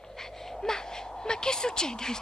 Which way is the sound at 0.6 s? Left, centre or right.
Left.